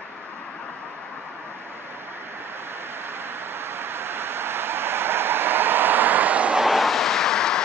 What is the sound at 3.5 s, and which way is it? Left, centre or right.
Vehicle, right.